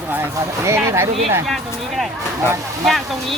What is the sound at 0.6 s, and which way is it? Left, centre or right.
Speech, right.